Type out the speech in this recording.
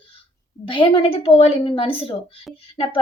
భయం అనేది పోవాలి మీ మనసులో. నా.